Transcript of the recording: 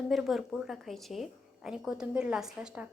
कोथिंबीर भरपूर टाकायची आणि कोथिंबीर लास्टलाच टाकायची.